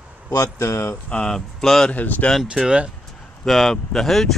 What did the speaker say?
What the flood has done to it. The hooch